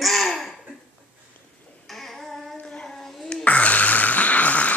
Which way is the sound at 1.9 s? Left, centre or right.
Centre.